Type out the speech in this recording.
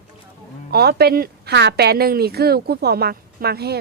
อ๋อเป็น581นี่คือคุณพ่อมักแห้ง